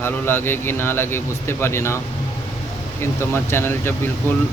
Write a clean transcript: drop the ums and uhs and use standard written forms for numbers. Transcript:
ভালো লাগে কি না লাগে বুঝতে পারি না, কিন্তু আমার চ্যানেলটা বিলকুল।